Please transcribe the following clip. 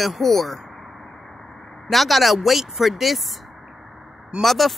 Whore. Now I gotta wait for this mother.